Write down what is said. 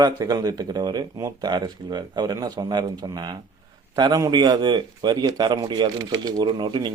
திகழ்ந்துட்டு இருக்கிறவர் மூத்த அரசியல்வாதி. அவர் என்ன சொன்னாருன்னு சொன்னால், தர முடியாது, வரியை தர முடியாதுன்னு சொல்லி ஒரு நொடி நீங்கள்.